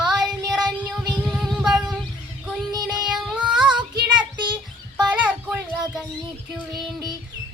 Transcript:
പാൽ നിറഞ്ഞു വിങ്ങുമ്പോഴും കുഞ്ഞിനെ അങ്ങോ കിടത്തി പലർക്കുള്ള കഞ്ഞിക്കു വേണ്ടി.